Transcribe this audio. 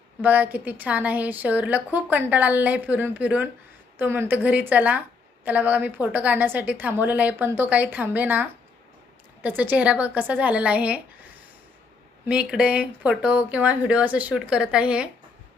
बघा किती छान आहे. शौर्यला खूप कंटाळा आलेला आहे फिरून फिरून. तो म्हणतो घरी चला. त्याला बघा मी फोटो काढण्यासाठी थांबवलेला आहे, पण तो काही थांबेना. त्याचा चेहरा बघा कसा झालेला आहे. मी इकडे फोटो किंवा व्हिडिओ असं शूट करत आहे.